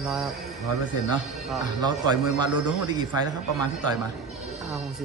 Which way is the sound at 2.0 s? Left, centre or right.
Left.